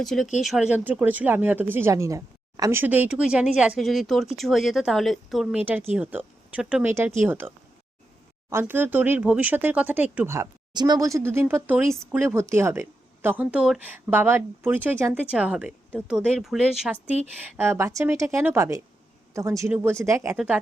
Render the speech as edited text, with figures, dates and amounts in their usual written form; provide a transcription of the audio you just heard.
হয়েছিল, কে ষড়যন্ত্র করেছিল আমি অত কিছু জানি না। আমি শুধু এইটুকুই জানি যে আজকে যদি তোর কিছু হয়ে যেত তাহলে তোর মেয়েটার কি হতো, ছোট্ট মেয়েটার কি হতো। অন্তত তোরির ভবিষ্যতের কথাটা একটু ভাব। জেঠিমা বলছে দুদিন পর তোরই স্কুলে ভর্তি হবে, তখন তো ওর বাবার পরিচয় জানতে চাওয়া হবে, তো তোদের ভুলের শাস্তি বাচ্চা মেয়েটা কেন পাবে? তখন ঝিনুক বলছে দেখ এত।